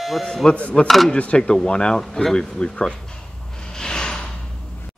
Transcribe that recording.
Let's have you just take the one out because we've crushed.